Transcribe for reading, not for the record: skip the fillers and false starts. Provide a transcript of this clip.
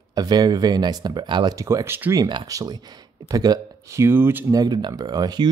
A very, very nice number. I like to go extreme, actually. Pick a huge negative number or a huge